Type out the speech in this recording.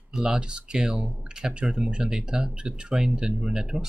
large-scale captured motion data to train the neural networks.